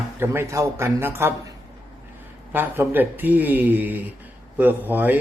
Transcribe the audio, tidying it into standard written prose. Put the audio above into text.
จะไม่เท่ากันนะครับ พระสมเด็จที่ เปลือกหอย